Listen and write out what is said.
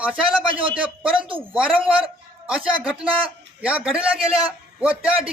असायला पाहिजे होते, परंतु वारंवार अशा घटना या घडल्या गेल्या व त्या.